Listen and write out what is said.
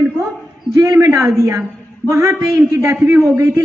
इनको जेल में डाल दिया, वहां पे इनकी डेथ भी हो गई थी।